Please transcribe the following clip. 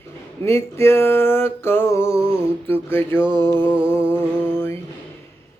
નિત્ય કૌતુક જોઈ.